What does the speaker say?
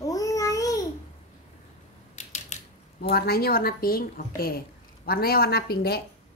Warnanya warna pink. Oke. Warnanya warna pink, Dek.